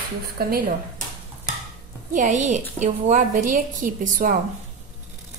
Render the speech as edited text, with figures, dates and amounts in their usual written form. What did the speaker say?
Fio fica melhor. E aí, eu vou abrir aqui, pessoal.